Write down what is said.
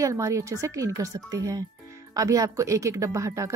अलमारी अच्छे से क्लीन कर सकते हैं। अभी आपको एक एक डब्बा हटाकर।